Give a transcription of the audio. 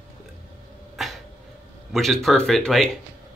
Which is perfect, right?